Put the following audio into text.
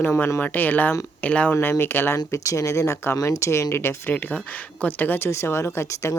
అనమాట. ఎలా ఎలా ఉన్నాయి, మీకు ఎలా అనిపించాయి అనేది నాకు కామెంట్ చేయండి డెఫినెట్గా. కొత్తగా చూసేవారు ఖచ్చితంగా.